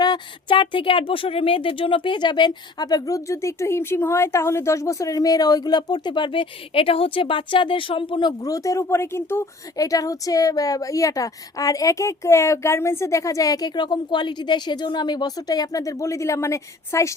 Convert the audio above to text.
4 থেকে 8 বছরের মেয়েদের জন্য পেয়ে যাবেন। আপনার গ্রোথ যদি একটু হিমশিম হয় তাহলে 10 বছরের মেয়েরা ওইগুলো পড়তে পারবে। এটা হচ্ছে বাচ্চাদের সম্পূর্ণ গ্রোথের উপরে কিন্তু এটার হচ্ছে ইয়াটা। আর এক এক গার্মেন্টসে দেখা যায় এক এক রকম কোয়ালিটি দেয়, সেজন্য আমি বছরটাই আপনাদের বলে দিলাম, মানে সাইজ।